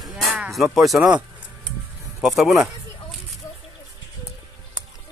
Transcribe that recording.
Yeah. It's not poison, huh? Poftă bună!